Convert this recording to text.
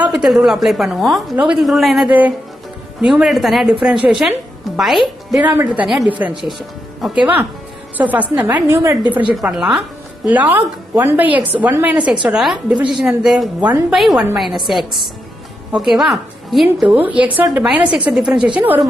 லோபித்தல் rule apply பண்ணுவோம். லோபித்தல் rule என்னது? Numerator தனியா differentiation by denominator தனியா டிஃபரன்சியேஷன். ஓகேவா? சோ ஃபர்ஸ்ட் நம்ம நியூமரேட்டர் டிஃபரன்ஷியேட் பண்ணலாம். Log 1 by x, 1 minus x ஓட டிஃபரன்சியேஷன் என்னது? 1 by 1 minus x. ஓகேவா? இன்டு x ஓட minus x differentiation ஒரு.